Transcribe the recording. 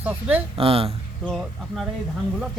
আসবে। হ্যাঁ। তো আপনারা এই ধানগুলো।